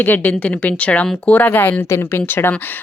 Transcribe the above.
గడ్డిని తినిపించడం, కూరగాయలను తినిపించడం.